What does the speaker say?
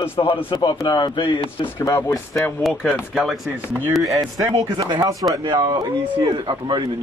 It's the hottest hip hop and R&B. It's just Kamau Boy, Stan Walker. It's Galaxy's new, and Stan Walker's in the house right now. He's here promoting the